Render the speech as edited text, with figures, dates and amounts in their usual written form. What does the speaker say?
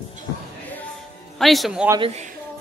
I need some water.